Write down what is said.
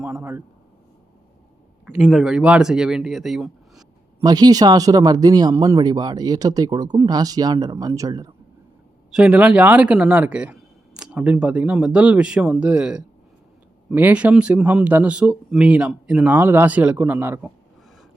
நாள். நீங்கள் வழிபாடு செய்ய வேண்டிய தெய்வம் மகிஷாசுர மர்தினி அம்மன் வழிபாடு ஏற்றத்தை கொடுக்கும். ராசியா நிறம் மஞ்சள் நிறம். ஸோ இந்த நாள் யாருக்கு நல்லா இருக்குது அப்படின்னு பார்த்தீங்கன்னா, முதல் விஷயம் வந்து மேஷம், சிம்மம், தனுசு, மீனம் இந்த 4 ராசிகளுக்கும் நல்லா இருக்கும்.